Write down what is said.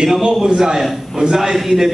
ܐܝܢܐ ܡܘ ܒܚܙܝܐ؟ ܒܚܙܝܐ ܝܘܚ ܝܠܗ.